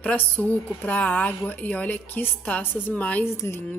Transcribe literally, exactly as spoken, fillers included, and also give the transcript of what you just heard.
Pra suco, pra água. E olha que taças mais lindas.